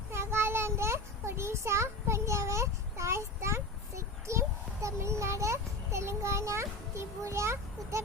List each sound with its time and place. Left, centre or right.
0.1 s child singing: right